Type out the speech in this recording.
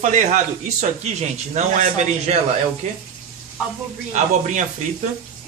Falei errado. Isso aqui, gente, não é berinjela, é o quê? Abobrinha. Abobrinha frita.